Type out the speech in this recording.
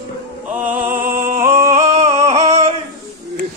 آے۔